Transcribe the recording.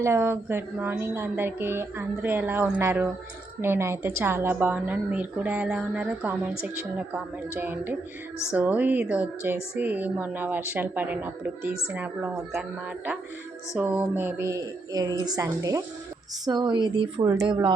Hello, good morning అందరికీ. అందరూ ఎలా ఉన్నారు? నేనైతే చాలా బాగున్నాను. మీరు కూడా ఎలా ఉన్నారో కామెంట్ సెక్షన్లో కామెంట్ చేయండి. సో ఇది వచ్చేసి మొన్న వర్షాలు పడినప్పుడు తీసిన వ్లాగ్ అనమాట. సో మేబీ ఇది సండే. సో ఇది full day vlog.